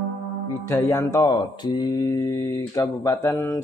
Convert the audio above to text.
Widayanto di Kabupaten